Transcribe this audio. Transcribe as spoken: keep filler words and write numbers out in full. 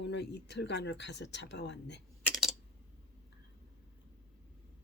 오늘 이틀간을 가서 잡아왔네.